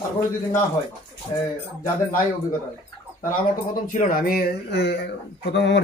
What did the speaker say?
তারপরে যদি না হয়, যাদের নাই অভিজ্ঞতা, তাহলে আমার তো প্রথম ছিল না, আমি প্রথম আমার।